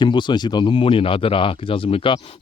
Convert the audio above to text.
김부선 씨도 눈물이 나더라. 그렇지 않습니까?